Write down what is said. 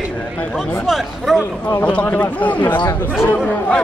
Está igualmente.